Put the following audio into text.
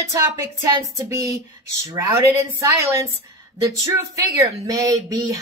The topic tends to be shrouded in silence. The true figure may be